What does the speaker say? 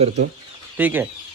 करतो. ठीक आहे.